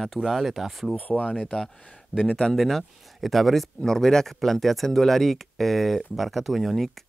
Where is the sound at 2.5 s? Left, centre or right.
Centre.